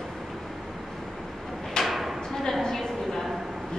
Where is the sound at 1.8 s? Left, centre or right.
Centre.